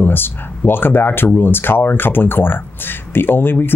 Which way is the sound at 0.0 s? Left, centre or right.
Left.